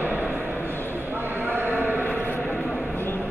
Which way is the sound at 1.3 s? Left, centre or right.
Right.